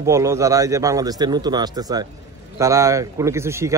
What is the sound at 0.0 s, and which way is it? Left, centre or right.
A man's voice, centre.